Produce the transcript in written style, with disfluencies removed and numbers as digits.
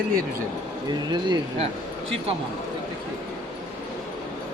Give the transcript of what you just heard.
750. 750 750. He, çift ama onlar. Tek tek değil.